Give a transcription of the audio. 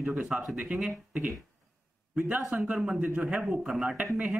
चीजों के हिसाब से देखेंगे। देखिए विद्याशंकर मंदिर जो है वो कर्नाटक में है।